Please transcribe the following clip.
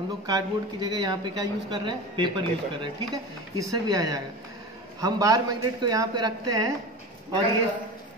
हम लोग कार्डबोर्ड की जगह यहाँ पे क्या यूज़ कर रहे हैं, पेपर यूज़ कर रहे हैं, ठीक है। इससे भी आ जाएगा। हम बार मैग्नेट को यहाँ पे रखते हैं और ये।